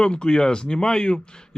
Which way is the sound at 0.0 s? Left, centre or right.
Left.